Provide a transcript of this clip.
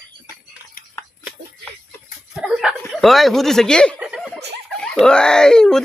ওই হুদিছে কি? ওই।